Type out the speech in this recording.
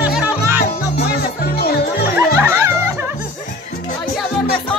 Está mal, no puede. Hoy día duerme solo.